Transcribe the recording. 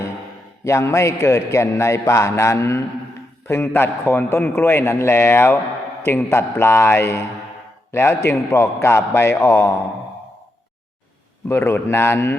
ยังไม่เกิดแก่นในป่านั้น พึงตัดโคนต้นกล้วยนั้นแล้ว จึงตัดปลาย แล้วจึงปลอกกาบใบออก บุรุษนั้น